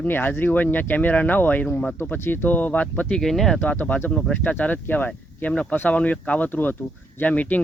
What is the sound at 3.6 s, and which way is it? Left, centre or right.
Speech, left.